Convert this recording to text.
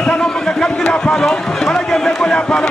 Sano nga calcul a palo bala gembe ko ya palo.